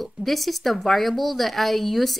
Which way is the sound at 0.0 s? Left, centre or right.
Centre.